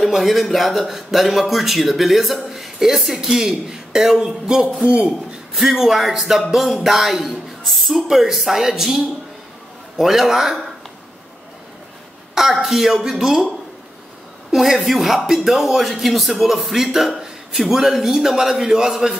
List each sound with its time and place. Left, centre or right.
0.0 s a man's voice: centre; by 5.1 s right
5.5 s a man's voice: centre
12.4 s a man's voice: centre
14.5 s a man's voice: centre